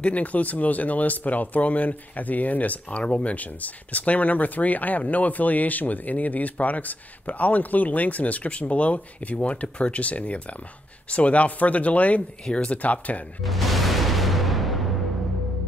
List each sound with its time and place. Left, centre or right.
0.0 s speech: left
12.4 s speech: centre
12.7 s speech: left
13.4 s music: centre